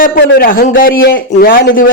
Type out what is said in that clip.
പോലെ ഒരു അഹങ്കാരിയെ ഞാൻ ഇതുവരെ.